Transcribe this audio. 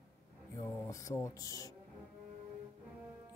Your thoughts.